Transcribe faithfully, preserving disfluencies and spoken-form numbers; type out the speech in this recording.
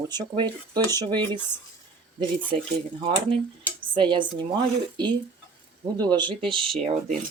Той, що виліз. Дивіться, який він гарний. Все я знімаю і буду ложити ще один.